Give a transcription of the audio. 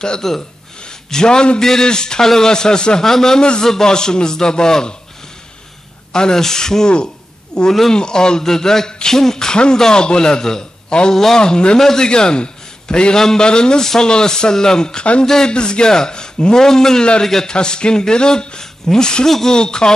Jon berish talvasasi hammamizni boshimizda bor. Ana shu o'lim oldida kim qandoq bo'ladi? Alloh nima degan? Payg'ambarimiz sollallohu alayhi vasallam qanday bizga mo'minlarga taskin berib, mushrik u.